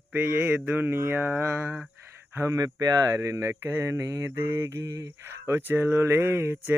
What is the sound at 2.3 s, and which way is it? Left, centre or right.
Speech, right.